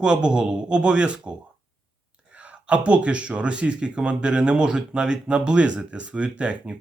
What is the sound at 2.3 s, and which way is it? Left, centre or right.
Speech, right.